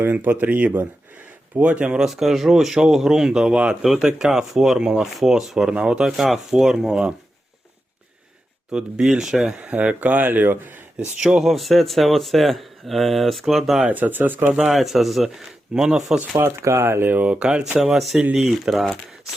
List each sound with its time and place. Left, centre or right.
0.0 s speech: right
2.0 s speech: centre
5.1 s speech: centre
6.1 s speech: centre
8.7 s speech: centre
9.6 s speech: right
11.2 s speech: centre
13.8 s speech: right
14.5 s speech: centre
16.4 s speech: right
16.8 s speech: right
17.1 s speech: right
17.4 s speech: centre